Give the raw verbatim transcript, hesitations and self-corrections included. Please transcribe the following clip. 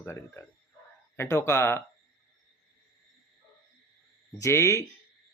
అంటే ఒక జై.